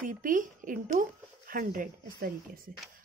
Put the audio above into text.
Cp into 100, इस तरीके से।